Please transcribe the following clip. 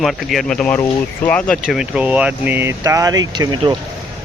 Market યાર્ડમાં તમારું સ્વાગત છે મિત્રો. આજની તારીખ છે મિત્રો.